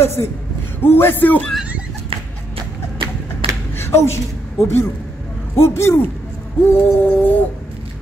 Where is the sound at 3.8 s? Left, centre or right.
Left.